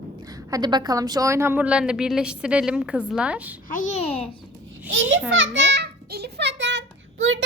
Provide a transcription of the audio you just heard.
Hadi bakalım şu oyun hamurlarını birleştirelim kızlar. Hayır. Elif Şöyle. Adam. Elif Adam. Burada.